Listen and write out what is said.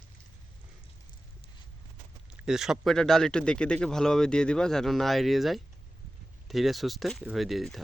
এই সব কয়টা ডাল একটু দেখে দেখে ভালোভাবে দিয়ে দিবা, যেন না এড়িয়ে যায়। ধীরে সুস্থে এভাবে দিয়ে দিতে হবে।